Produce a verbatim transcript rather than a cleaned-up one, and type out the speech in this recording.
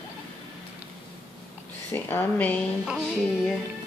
Sim, amém, tia.